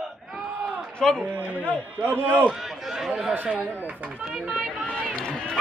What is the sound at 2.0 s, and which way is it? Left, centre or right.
Speech, right.